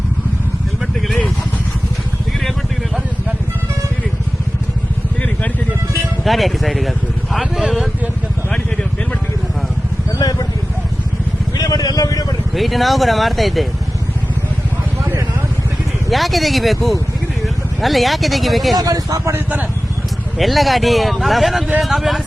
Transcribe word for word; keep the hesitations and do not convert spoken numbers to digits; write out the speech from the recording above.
Helmet ತೆಗಿಲಿ, ತೆಗಿರಿ, helmet ತೆಗಿರಿ, ತೆಗಿರಿ, ತೆಗಿರಿ, ಗಾಡಿ ಸೈಡ್ ಹಾಕಿ. ಗಾಡಿ ಯಾಕೆ ಸೈಡಿಗೆ ಹಾಕುದು? ಗಾಡಿ ಸೈಡ್, ಹೆಲ್ಮೆಟ್ ತೆಗೀರಿ. ಎಲ್ಲ ಹೆಲ್ಮೆಟ್ ತೆಗೀರಿ. ವಿಡಿಯೋ ಮಾಡಿ, ಎಲ್ಲ ವಿಡಿಯೋ ಮಾಡಿ. ವೆಯ್ಟ್ ನಾವು ಕೂಡ ಮಾಡ್ತಾ ಇದ್ದೇವೆ. ಯಾಕೆ ತೆಗಿಬೇಕು? ತೆಗೀರಿ ಹೆಲ್ಮೆಟ್. ಅಲ್ಲ, ಯಾಕೆ ತೆಗಿಬೇಕು ಹೇಳಿ? ಗಾಡಿ ಸ್ಟಾಪ್ ಮಾಡಿರ್ತಾನೆ. ಎಲ್ಲ ಗಾಡಿ. ನಾವೇನಂದ್ರೆ ನಾವೇನ.